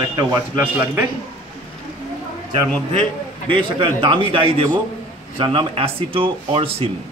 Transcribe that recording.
একটা watch glass লাগবে, যার মধ্যে বেশ একটা দামি ডাই দেব, যার নাম অ্যাসিটো অরসিন।